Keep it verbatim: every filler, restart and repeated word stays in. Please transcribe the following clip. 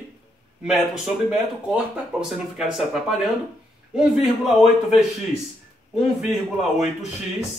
Metro sobre metro, corta, para vocês não ficarem se atrapalhando. um vírgula oito V X, um vírgula oito x.